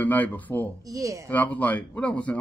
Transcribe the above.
The night before. Yeah. Cause I was like, what I was saying,